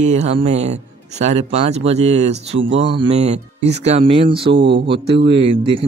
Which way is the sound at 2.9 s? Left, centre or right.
Right.